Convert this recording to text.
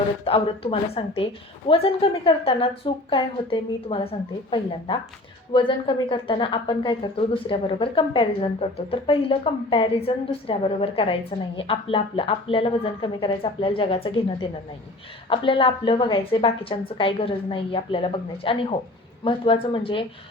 आवरत तुम्हाला सांगते, वजन कमी करताना चूक काय होते मी तुम्हाला सांगते. पहिल्यांदा वजन कमी करताना आपण काय करतो, दुसऱ्याबरोबर कंपॅरिझन करतो. तर पहिलं कंपॅरिझन दुसऱ्याबरोबर करायचं नाही आहे. आपलं आपलं आपल्याला वजन कमी करायचं, आपल्याला जगाचं घेणं देणं नाही, आपल्याला आपलं बघायचं आहे, बाकीच्यांचं काही गरज नाही आहे आपल्याला बघण्याची. आणि हो, महत्त्वाचं म्हणजे